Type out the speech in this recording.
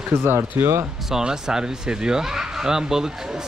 Kızartıyor, sonra servis ediyor. Ben balık